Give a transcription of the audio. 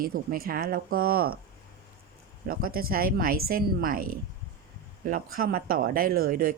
ถูกไหมคะ แล้วก็ เราก็จะใช้ไหมเส้นใหม่ เราเข้ามาต่อได้เลยโดย